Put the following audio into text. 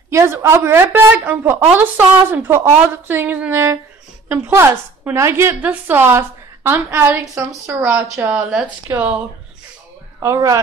Yes, I'll be right back. I'm going to put all the sauce and put all the things in there. And plus, when I get the sauce, I'm adding some sriracha. Let's go. All right.